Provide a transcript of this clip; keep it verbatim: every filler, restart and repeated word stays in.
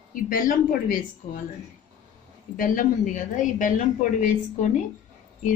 ఈ బెల్లం పొడి వేసుకోవాలండి. ఈ బెల్లం ఉంది కదా, ఈ బెల్లం పొడి వేసుకొని. ఈ